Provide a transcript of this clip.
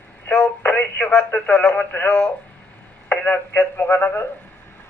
So, presyo kato to, alam mo to, so, pinag-chat mo ka na.